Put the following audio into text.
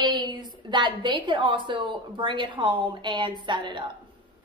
Ways that they could also bring it home and set it up.